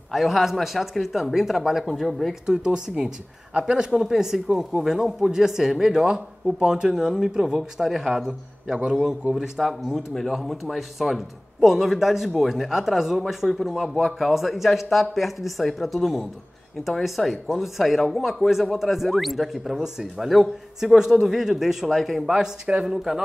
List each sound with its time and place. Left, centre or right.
0.1 s speech: centre
2.4 s speech: centre
9.6 s speech: centre
22.3 s speech: centre